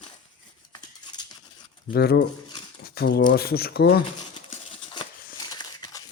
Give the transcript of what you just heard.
Беру полосочку.